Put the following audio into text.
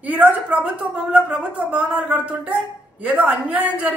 ఈరోజు ప్రభుత్వ భూమిలో ప్రభుత్వ భవనాలు కడుతుంటే ఏదో అన్యాయం.